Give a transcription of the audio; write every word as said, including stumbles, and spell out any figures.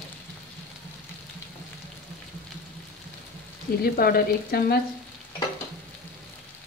Chilli powder एक चम्मच।